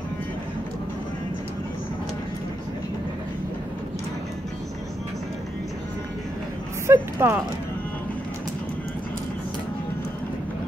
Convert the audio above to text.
Football.